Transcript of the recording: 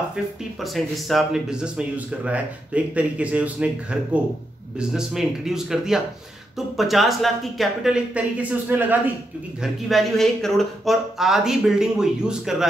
50% हिस्सा अपने बिजनेस में यूज कर रहा है, तो एक तरीके से उसने घर को बिजनेस में इंट्रोड्यूस कर दिया। तो 50 लाख की कैपिटल एक तरीके से उसने लगा दी, क्योंकि घर की वैल्यू है 1 करोड़ और आधी बिल्डिंग वो यूज कर रहा।